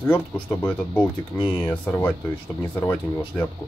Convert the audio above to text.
Отвертку, чтобы этот болтик не сорвать, то есть чтобы не сорвать у него шляпку.